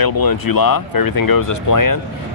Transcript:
Available in July if everything goes as planned.